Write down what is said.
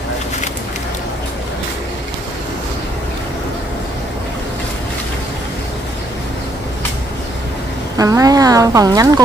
Mấy phần nhánh của.